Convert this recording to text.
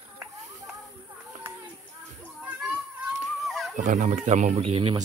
Karena kita mau begini, Mas.